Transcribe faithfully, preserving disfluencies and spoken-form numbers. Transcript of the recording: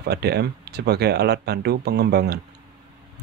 F A D M sebagai alat bantu pengembangan.